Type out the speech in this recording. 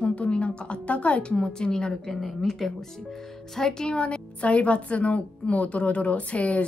本当になんかあったかい気持ちになるけんね、見てほしい。最近はね、財閥のもうドロドロ政